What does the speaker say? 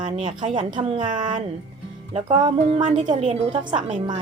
เนี่ยขยันทำงาน แล้วก็มุ่งมั่นที่จะเรียนรู้ทักษะใหม่